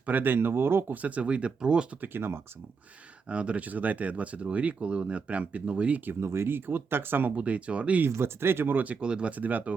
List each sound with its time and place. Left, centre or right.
0.0 s speech: right
1.0 s speech: right
2.0 s speech: right
3.2 s speech: right
6.1 s speech: right
7.3 s speech: right
8.0 s speech: right
8.8 s speech: right
9.0 s speech: centre
9.3 s speech: right